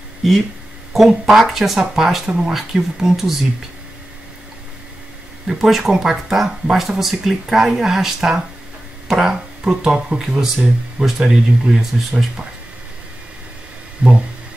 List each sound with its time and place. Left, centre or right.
0.9 s speech: centre
5.5 s speech: centre
14.0 s a sound: right